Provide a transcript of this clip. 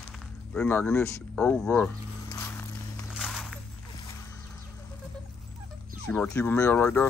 They knocking this shit over. You see my keeper male right there?